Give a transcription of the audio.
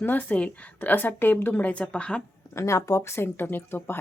नसेल तर असा टेप दुमडायचा पहा आणि आपोआप सेंटर निघतो पहा.